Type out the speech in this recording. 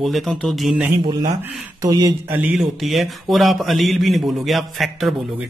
बोल देता हूं, तो जीन नहीं बोलना, तो ये अलील होती है। और आप अलील भी नहीं बोलोगे, आप फैक्टर बोलोगे।